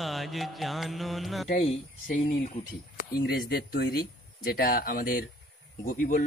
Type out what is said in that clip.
এটাই সেই নীলকুঠি, ইংরেজদের তৈরি, যেটা আমাদের গোপীবল্লভ।